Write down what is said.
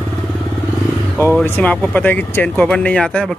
और इसमें आपको पता है कि चेन कवर नहीं आता है।